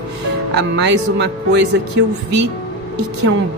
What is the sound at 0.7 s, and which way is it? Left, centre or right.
Speech, right.